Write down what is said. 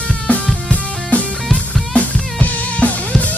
(no speech)